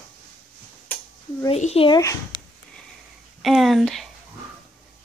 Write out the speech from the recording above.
Right here. And